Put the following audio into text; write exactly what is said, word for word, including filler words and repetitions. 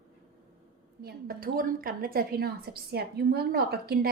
เมี่ยงปลาทูนำกันนะจ๊ะพี่น้องแซ่บๆอยู่เมืองนอกก็กินได้.